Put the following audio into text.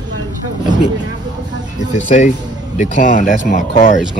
If it say decline, that's my card. It's